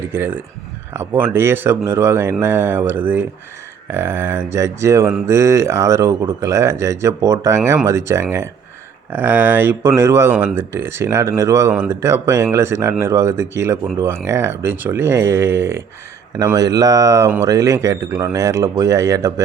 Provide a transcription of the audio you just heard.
இருக்கிறது. அப்போது டிஎஸ்எஃப் நிர்வாகம் என்ன வருது? ஜட்ஜை வந்து ஆதரவு கொடுக்கல, ஜட்ஜை போட்டாங்க, மதித்தாங்க. இப்போ நிர்வாகம் வந்துட்டு, சினாடு நிர்வாகம் வந்துட்டு, அப்போ எங்களை சினாடு நிர்வாகத்துக்கு கீழே கொண்டு வாங்க அப்படின்னு சொல்லி நம்ம எல்லா முறையிலையும் கேட்டுக்கணும். நேரில் போய் ஐயாட்ட.